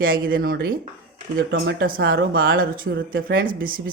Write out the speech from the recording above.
ಆಗಿದೆ ನೋಡಿರಿ. ಇದು ಟೊಮೆಟೊ ಸಾರು ಭಾಳ ರುಚಿ ಇರುತ್ತೆ ಫ್ರೆಂಡ್ಸ್. ಬಿಸಿ ಬಿಸಿ.